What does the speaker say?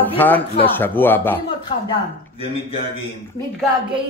מוכן לשבוע הבא. אוהבים אותך, דן. ומתגעגעים. מתגעגעים.